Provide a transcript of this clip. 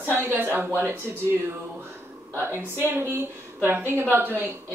Telling you guys I wanted to do Insanity, but I'm thinking about doing